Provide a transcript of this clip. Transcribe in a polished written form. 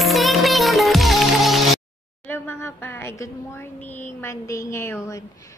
Hello mga pai, good morning! Monday ngayon.